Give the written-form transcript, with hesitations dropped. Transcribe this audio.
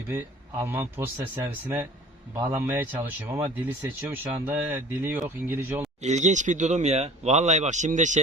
Gibi Alman posta servisine bağlanmaya çalışıyorum ama dili seçiyorum. Şu anda dili yok, İngilizce. İlginç bir durum ya. Vallahi bak şimdi şey.